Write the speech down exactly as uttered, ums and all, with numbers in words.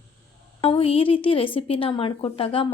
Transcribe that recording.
ನಾವು ಈ ರೀತಿ ರೆಸಿಪಿನ ಮಾಡಿಕೊಟ್ಟಾಗ.